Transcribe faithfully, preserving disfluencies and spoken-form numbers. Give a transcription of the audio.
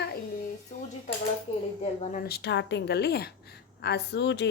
ಇಲ್ಲಿ ಸೂಜಿ ತಗೊಳಕ್ಕೆ ಹೇಳಿದ್ದೆ ಅಲ್ವಾ ನಾನು ಸ್ಟಾರ್ಟಿಂಗಲ್ಲಿ, ಆ ಸೂಜಿ.